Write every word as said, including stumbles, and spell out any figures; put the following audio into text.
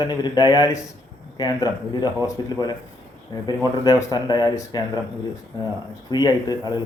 തന്നെ ഇവർ ഡയാലിസിസ് കേന്ദ്രം, വലിയൊരു ഹോസ്പിറ്റൽ പോലെ പെരിങ്ങോട്ടുകര ദേവസ്ഥാനം ഡയാലിസിസ് കേന്ദ്രം ഒരു ഫ്രീ ആയിട്ട് ആളുകൾക്ക്.